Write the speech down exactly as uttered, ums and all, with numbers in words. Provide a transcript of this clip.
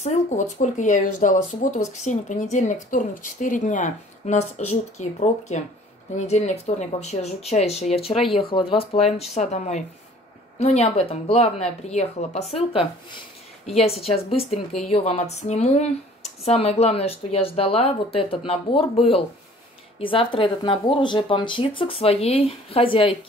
Посылку, вот сколько я ее ждала. Суббота, воскресенье, понедельник, вторник, четыре дня. У нас жуткие пробки. Понедельник, вторник вообще жутчайшие. Я вчера ехала два с половиной часа домой. Но не об этом. Главное, приехала посылка. Я сейчас быстренько ее вам отсниму. Самое главное, что я ждала, вот этот набор был. И завтра этот набор уже помчится к своей хозяйке.